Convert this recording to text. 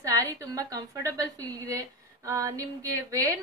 ಸ್ಯಾರಿ ತುಂಬ comfortable feel ಇದೆ ನಿಮಗೆ ವೇರ್.